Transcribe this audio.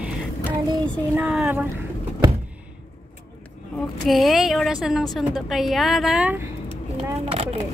Ali si Nara. Okay, oras na ng sundo kay Yara. Na makulit.